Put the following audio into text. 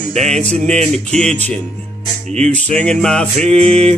Dancing in the kitchen, you singing my favorite.